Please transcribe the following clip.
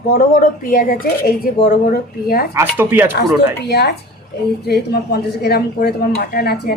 বড় বড় পেঁয়াজ আছে, এই যে বড় বড় পেঁয়াজ, আস্ত পেঁয়াজ, পুরোটাই পেঁয়াজ। এই যে তোমার 50 গ্রাম করে তোমার মাটন আছে।